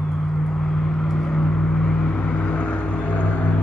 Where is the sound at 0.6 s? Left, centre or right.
Centre.